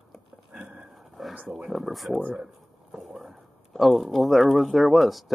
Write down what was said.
I'm still waiting for Number 4. Dead Side 4. Oh, well, there it was.